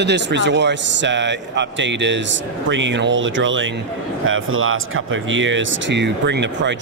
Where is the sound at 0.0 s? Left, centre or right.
Right.